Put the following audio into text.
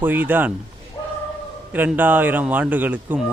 பொய்தான். 2000 ஆண்டுகளுக்கு.